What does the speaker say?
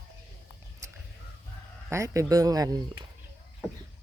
ไปเบิ่งอัน